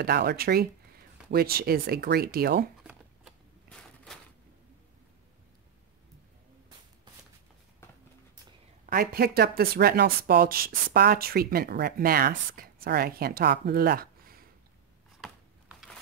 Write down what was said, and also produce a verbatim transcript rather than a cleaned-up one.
Dollar Tree, which is a great deal. I picked up this Retinol Spa, Spa Treatment Mask. Sorry, I can't talk. Blah.